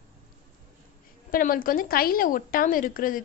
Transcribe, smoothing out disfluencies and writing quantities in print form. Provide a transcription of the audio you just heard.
இப்போ நம்மளுக்கு வந்து கையில் ஒட்டாமல் இருக்கிறதுக்கு.